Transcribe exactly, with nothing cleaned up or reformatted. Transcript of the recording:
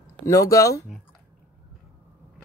No go?